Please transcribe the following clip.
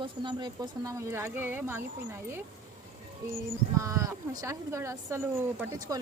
కోసుకుందాం, రేపు కోసుకుందాం, ఇలాగే మాగిపోయినాయి. ఈ మా షాహిద్ గారు అస్సలు పట్టించుకోలేదు.